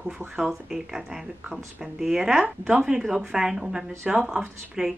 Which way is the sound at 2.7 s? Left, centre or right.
Centre.